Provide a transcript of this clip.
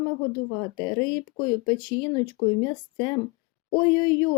Годувати, рибкою, печіночкою, м'ясцем. Ой-ой-ой.